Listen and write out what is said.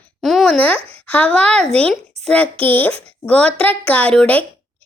3. Hawazin സഖീഫ് ഗോത്രക്കാരുടെ.